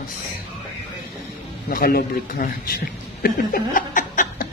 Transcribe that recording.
Naka-lubricant.